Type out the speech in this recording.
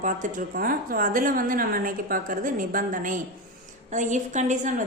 பார்த்துட்ருக்கோம். ஸோ அதில் வந்து நம்ம இன்னைக்கு பார்க்குறது நிபந்தனை. அது if condition.